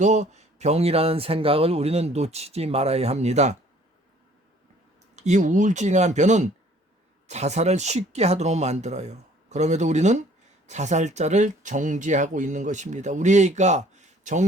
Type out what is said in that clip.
병이라는 생각을 우리는 놓치지 말아야 합니다. 이 우울증이라는 병은 자살을 쉽게 하도록 만들어요. 그럼에도 우리는 자살자를 정지하고 있는 것입니다. 우리가